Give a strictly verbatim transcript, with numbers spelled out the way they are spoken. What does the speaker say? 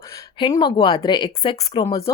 ಹೆಣ್ಮಗು ಆದರೆ X X chromosome.